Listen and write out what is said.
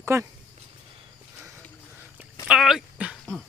ก่อน เอ้ย